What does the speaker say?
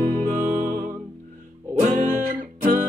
Gone. When